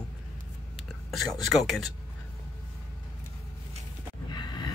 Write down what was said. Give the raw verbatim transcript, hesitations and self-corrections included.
Let's go, let's go, kids.